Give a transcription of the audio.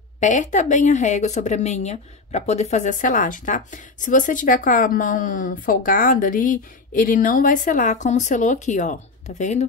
Aperta bem a régua sobre a meinha pra poder fazer a selagem, tá? Se você tiver com a mão folgada ali, ele não vai selar como selou aqui, ó, tá vendo?